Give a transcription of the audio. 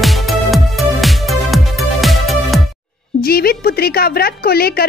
जीवित पुत्रिका व्रत को लेकर।